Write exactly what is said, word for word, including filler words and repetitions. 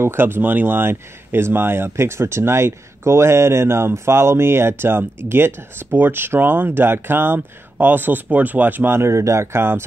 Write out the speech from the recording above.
Cubs money line is my uh, picks for tonight. Go ahead and um, follow me at um, get sports strong dot com, also sports watch monitor dot com.